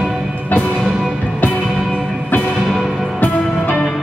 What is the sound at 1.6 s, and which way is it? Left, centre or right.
Music, centre.